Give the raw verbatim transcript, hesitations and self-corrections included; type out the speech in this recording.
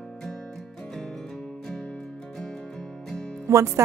Once that